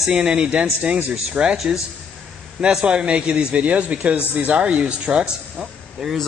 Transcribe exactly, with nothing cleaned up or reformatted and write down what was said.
Seeing any dents, stings, or scratches. And that's why we make you these videos, because these are used trucks. Oh, there's